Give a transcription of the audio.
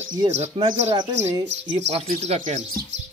ये रत्नागर आते हैं ना, ये 5 लीटर का कैन.